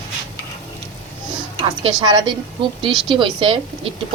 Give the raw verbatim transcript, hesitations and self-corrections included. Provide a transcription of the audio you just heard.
আজকে সারাদিন খুব বৃষ্টি হয়েছে, একটু।